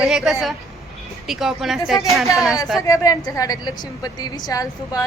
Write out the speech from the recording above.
हे कसं टिकाऊ पण असतात, छान पण असतात. सगळ्या ब्रँडच्या साड्या आहेत. लक्ष्मीपती, विशाल, सुभाष.